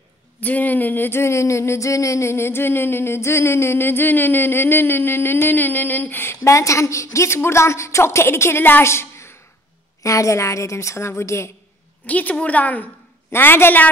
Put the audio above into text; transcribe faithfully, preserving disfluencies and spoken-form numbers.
Dünününü dünününü dünününü dünününü dünününü dünününü dünününü dünününü. Benten git buradan, çok tehlikeliler. Neredeler dedim sana Woody. Git buradan. Neredeler?